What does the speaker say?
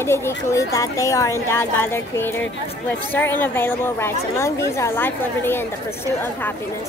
Equally that they are endowed by their Creator with certain available rights. Among these are life, liberty, and the pursuit of happiness.